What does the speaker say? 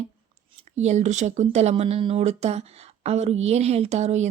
ಎಲ್ಲರೂ ಶಕುಂತಲಮ್ಮನನ್ನು ನೋಡುತ್ತಾ ಅವರು ಏನು ಹೇಳ್ತಾರೋ.